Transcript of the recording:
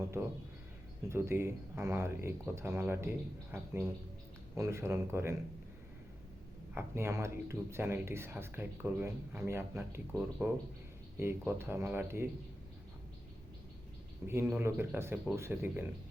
মতো যদি আমার এই কথামালাটি আপনি অনুসরণ করেন। আপনি আমার ইউটিউব চ্যানেলটি সাবস্ক্রাইব করবেন, আমি আপনারটি করব। এই কথামালাটি ভিন্ন লোকের কাছে পৌঁছে দিবেন।